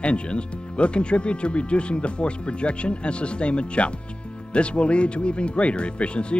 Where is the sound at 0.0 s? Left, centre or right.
Left.